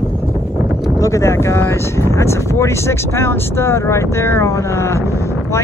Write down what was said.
Look at that, guys. That's a 46-pound stud right there on a light.